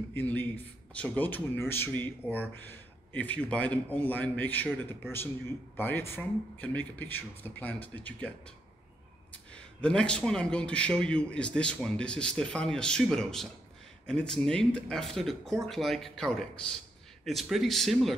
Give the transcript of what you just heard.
In leaf. So go to a nursery, or if you buy them online, make sure that the person you buy it from can make a picture of the plant that you get. The next one I'm going to show you is this one. This is Stephania suberosa, and it's named after the cork-like caudex. It's pretty similar.